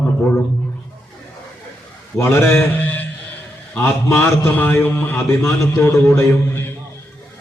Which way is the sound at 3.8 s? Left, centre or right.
Left.